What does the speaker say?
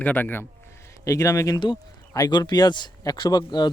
ঘাটা গ্রাম। এই গ্রামে কিন্তু আইগর পেঁয়াজ 100 ভাগ।